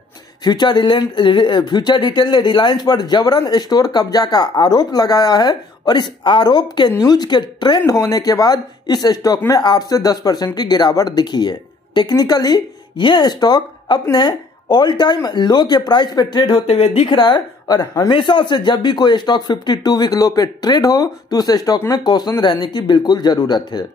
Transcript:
Future retail ने रिलायंस पर जबरन स्टोर कब्जा का आरोप लगाया है और इस आरोप के न्यूज के ट्रेंड होने के बाद इस स्टॉक में 8 से 10% की गिरावट दिखी है। टेक्निकली ये स्टॉक अपने ऑल टाइम लो के प्राइस पे ट्रेड होते हुए दिख रहा है और हमेशा से जब भी कोई स्टॉक 52 वीक लो पे ट्रेड हो तो उस स्टॉक में कॉशन रहने की बिल्कुल जरूरत है।